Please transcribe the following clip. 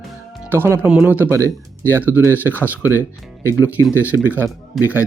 তখন আপনার মনে হতে পারে যে এত দূরে এসে খাস করে এগুলো কিনতে এসে বেকার।